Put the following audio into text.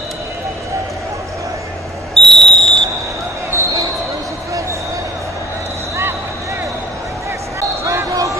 Go, go,